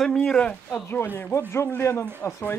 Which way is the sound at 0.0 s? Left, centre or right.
Centre.